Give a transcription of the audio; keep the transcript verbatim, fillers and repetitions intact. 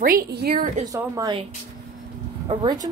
Right here is all my original.